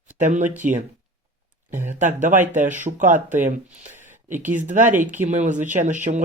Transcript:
В темноті. Так, давайте шукати якісь двері, які ми, звичайно, що